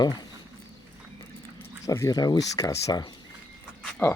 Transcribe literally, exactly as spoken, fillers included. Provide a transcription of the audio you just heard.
Zawiera Whiskasa. O!